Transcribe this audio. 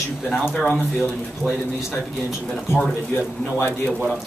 You've been out there on the field and you've played in these type of games and been a part of it, you have no idea what I'm